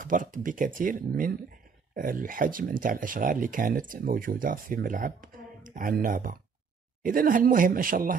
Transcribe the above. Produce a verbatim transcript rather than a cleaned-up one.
أكبر بكثير من الحجم نتاع الأشغال اللي كانت موجودة في ملعب عنابة. إذن المهم إن شاء الله.